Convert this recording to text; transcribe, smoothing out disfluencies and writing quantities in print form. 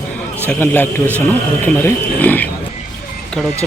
Second lactation. Okay, మరి ఇక్కడ వచ్చే.